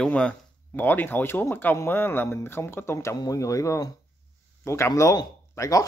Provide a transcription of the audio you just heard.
Mà bỏ điện thoại xuống mất công á là mình không có tôn trọng mọi người phải không? Bộ cầm luôn, tại gót.